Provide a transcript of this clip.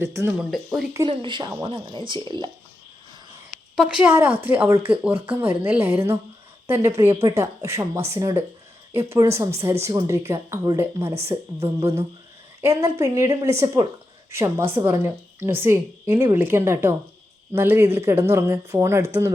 വരുത്തുന്നുമുണ്ട്. ഒരിക്കലും എന്റെ ഷാമോൻ അങ്ങനെ ചെയ്യില്ല. പക്ഷേ ആ രാത്രി അവൾക്ക് ഉറക്കം വരുന്നില്ലായിരുന്നു. തന്റെ പ്രിയപ്പെട്ട ഷമ്മാസിനോട് എപ്പോഴും സംസാരിച്ചു കൊണ്ടിരിക്കാൻ അവളുടെ മനസ്സ് വെമ്പുന്നു. എന്നാൽ പിന്നീടും വിളിച്ചപ്പോൾ ഷമ്മാസ് പറഞ്ഞു, നുസി ഇനി വിളിക്കണ്ട കേട്ടോ, നല്ല രീതിയിൽ കിടന്നുറങ്ങ്, ഫോൺ അടുത്തൊന്നും.